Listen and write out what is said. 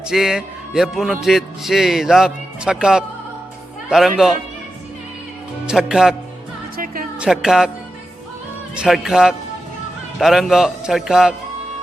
예쁜 옷짓 시작. 착각. 다른 거. 착각. 찰칵. 착각. 찰칵. 다른 거 찰칵.